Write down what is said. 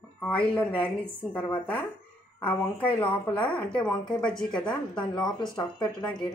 ఆయిల్లో వేగనిచ్చిన తర్వాత ఆ వంకాయ లోపల, అంటే వంకాయ బజ్జీ కదా, దాని లోపల స్టఫ్ పెట్టడానికి.